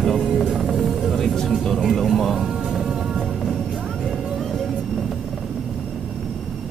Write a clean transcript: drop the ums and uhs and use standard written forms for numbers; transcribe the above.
Lo rik chhan tur awm lo maw?